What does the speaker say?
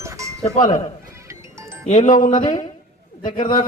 చెప్పాలి. ఏలో ఉన్నది దగ్గర దాకా.